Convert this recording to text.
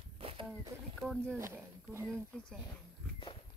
អឺគឺដូចកូនយើងចេះកូនយើងគឺចេះ។